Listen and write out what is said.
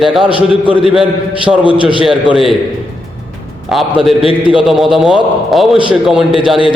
দেখার সুযোগ করে দিবেন সর্বোচ্চ শেয়ার করে। আপনাদের ব্যক্তিগত মতামত অবশ্যই কমেন্টে জানিয়ে।